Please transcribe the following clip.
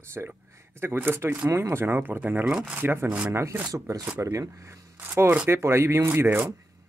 0. Este cubito estoy muy emocionado por tenerlo. Gira fenomenal, gira súper, súper bien. Porque por ahí vi un video.